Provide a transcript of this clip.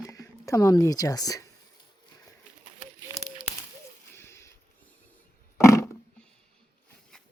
Tamamlayacağız.